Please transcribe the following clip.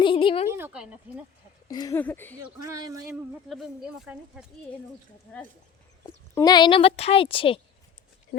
નહીં મમ્મી? એનો કાંઈ નથી થતું. જો ઘણા એમાં એમ મતલબ એમાં કાંઈ નથી થતું, એનું ઉદઘાટન આવી જાય. ના, એનામાં થાય જ છે.